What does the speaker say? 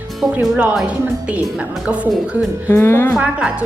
พวกริ้วรอยที่มันตีบแบบมันก็ฟูขึ้น พวกฝ้ากระจุด